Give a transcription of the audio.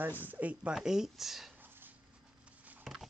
Size is 8 by 8.